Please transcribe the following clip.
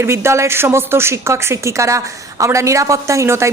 বিদ্যালয়ের সমস্ত শিক্ষক শিক্ষিকারা আমরা নিরাপত্তাহীনতায়।